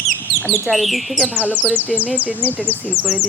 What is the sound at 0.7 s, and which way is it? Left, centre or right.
Speech, centre.